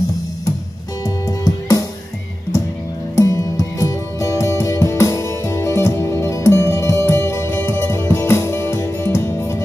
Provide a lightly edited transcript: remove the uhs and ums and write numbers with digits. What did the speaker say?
(no speech)